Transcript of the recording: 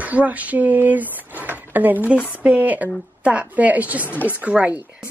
Brushes, and then this bit and that bit. It's great.